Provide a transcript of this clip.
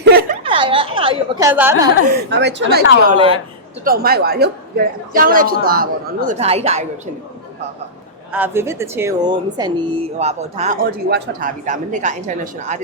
အဲ့ဒါကြီးမခံစားနိုင်ဒါပေမဲ့ချွတ်လိုက်ပြီးတော့လေတော်တော်မိုက်သွားရုပ်ပြောင်းလဲဖြစ်သွားတာပေါ့နော်လို့ဆိုဒါကြီးဒါကြီးပဲဖြစ်နေဟုတ်ဟုတ်အာ Vivid သီချင်းကိုမိစန္ဒီဟိုပါပေါ့ဒါ audio ကထွက်ထားပြီးသားမနှစ်က international.